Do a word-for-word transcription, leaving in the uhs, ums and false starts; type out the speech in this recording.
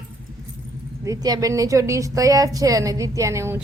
દિત્યાબેનની જો ડીશ તૈયાર છે અને દિત્યાને હું.